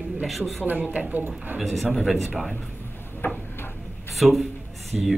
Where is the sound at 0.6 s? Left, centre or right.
Right.